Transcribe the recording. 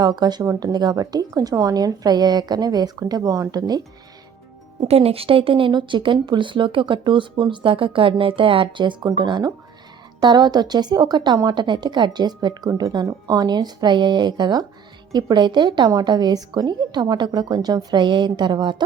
అవకాశం ఉంటుంది కాబట్టి కొంచెం ఆనియన్ ఫ్రై అయ్యాకనే వేసుకుంటే బాగుంటుంది. ఇంకా నెక్స్ట్ అయితే నేను చికెన్ పులుసులోకి ఒక 2 స్పూన్స్ దాకా కర్డ్ని అయితే యాడ్ చేసుకుంటున్నాను. తర్వాత వచ్చేసి ఒక టమాటాని అయితే కట్ చేసి పెట్టుకుంటున్నాను. ఆనియన్స్ ఫ్రై అయ్యాయి కదా, ఇప్పుడైతే టమాటా వేసుకొని టమాటా కూడా కొంచెం ఫ్రై అయిన తర్వాత.